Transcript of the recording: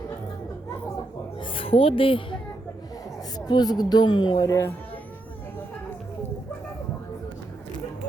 Сходи, спуск до моря.